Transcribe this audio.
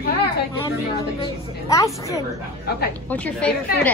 Ice cream. Okay. What's your favorite food at